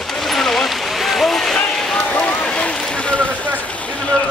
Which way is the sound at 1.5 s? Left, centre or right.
Centre.